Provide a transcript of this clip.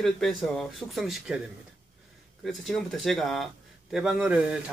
빼서 숙성시켜야 됩니다. 그래서 지금부터 제가 대방어를